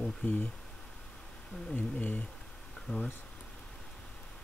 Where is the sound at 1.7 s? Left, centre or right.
Left.